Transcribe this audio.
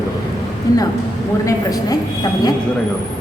ಇನ್ನು ಮೂರನೇ ಪ್ರಶ್ನೆ ತಮಗೆ. ಜೋರಾಗಿ.